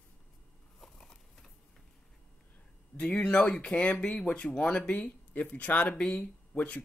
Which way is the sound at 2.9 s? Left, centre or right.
Left.